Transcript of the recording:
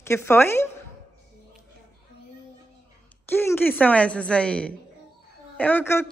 Que foi? Quem que são essas aí? É o